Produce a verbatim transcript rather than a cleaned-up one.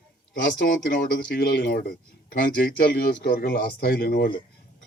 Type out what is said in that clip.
రాష్ట్రం అంతా వినబడ్డది, టీవీలో వినబడ్డది. కానీ జగిత్యాల నియోజకవర్గంలో ఆ స్థాయిలో వినబడలే.